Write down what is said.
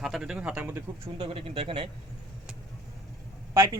হাতাটা দেখুন, হাতার মধ্যে খুব সুন্দর করে কিন্তু এখানে পাইপিং।